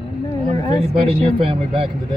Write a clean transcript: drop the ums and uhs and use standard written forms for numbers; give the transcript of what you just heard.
I wonder if anybody in your family back in the day.